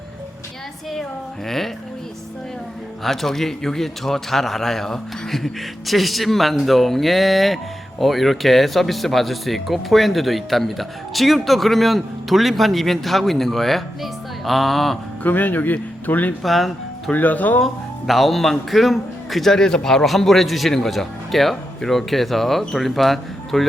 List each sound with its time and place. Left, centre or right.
1.5 s speech: centre
3.0 s speech: centre
15.2 s speech: left
16.4 s speech: centre
17.1 s speech: left
17.6 s speech: centre